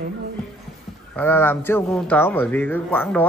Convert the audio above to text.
Và là làm trước ông Công Táo bởi vì cái quãng đó.